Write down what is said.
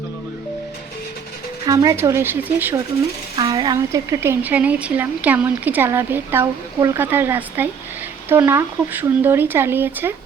আমরা চলে এসেছি শোরুমে, আর আমি তো একটু টেনশানেই ছিলাম কেমন কি চালাবে, তাও কলকাতার রাস্তায়। তো না, খুব সুন্দরই চালিয়েছে।